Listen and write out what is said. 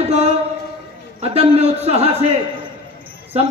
को अदम्य उत्साह से।